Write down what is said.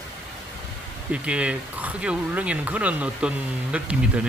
이렇게 크게 울렁이는 그런 어떤 느낌이 드네요.